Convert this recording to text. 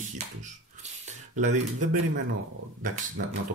τους. Δηλαδή δεν περιμένω, εντάξει, να το